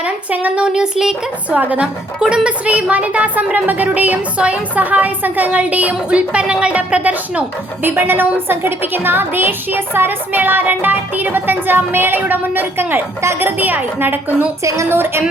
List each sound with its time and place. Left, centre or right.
0.0 s speech: centre
1.5 s a woman's voice: centre